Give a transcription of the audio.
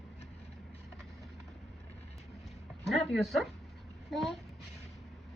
Ne yapıyorsun?